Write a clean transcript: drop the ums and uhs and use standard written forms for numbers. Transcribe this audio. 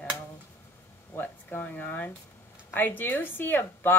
Know what's going on. I do see a